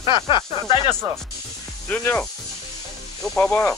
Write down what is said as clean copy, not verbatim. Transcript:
잘렸어. 지훈이 형, 이거 봐봐.